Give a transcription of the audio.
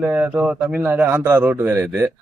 ஏதோ தமிழ்நாடு ஆந்திரா ரோடு வேற இது.